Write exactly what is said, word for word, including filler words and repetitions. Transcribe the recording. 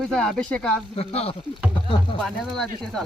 अभिषेक आज पाण्याचा अभिषेक.